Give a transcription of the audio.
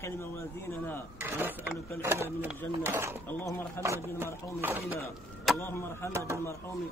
موازيننا ونسألك العلى من الجنة. اللهم ارحمنا بالمرحوم فينا، اللهم ارحمنا بالمرحوم.